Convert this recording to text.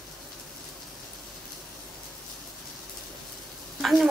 I know.